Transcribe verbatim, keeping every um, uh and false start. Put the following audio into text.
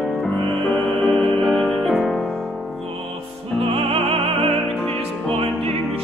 Grave. The flag his winding.